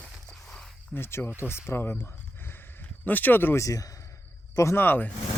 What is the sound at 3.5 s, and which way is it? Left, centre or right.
Speech, left.